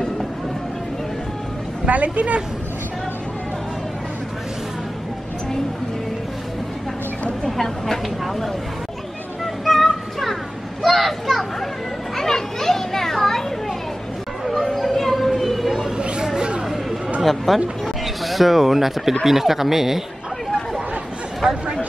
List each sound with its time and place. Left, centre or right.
1.9 s speech: right
7.4 s a sound: centre
9.7 s music: centre
10.8 s children playing: centre
12.2 s children playing: centre
14.6 s a sound: centre
16.0 s a sound: right
17.2 s speech: centre
21.4 s speech: right